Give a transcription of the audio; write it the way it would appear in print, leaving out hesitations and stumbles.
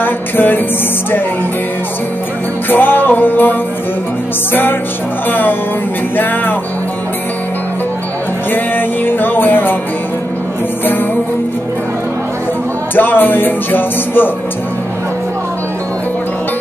I could stay here, so call off the search on me now. Yeah, you know where I'll be found. Darling, just look down.